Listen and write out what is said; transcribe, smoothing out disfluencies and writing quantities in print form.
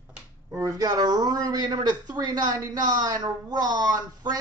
Where we've got a Ruby number to 399, Ron Francis.